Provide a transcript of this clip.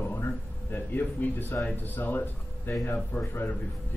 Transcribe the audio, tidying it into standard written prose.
Owner, that if we decide to sell it, they have first right of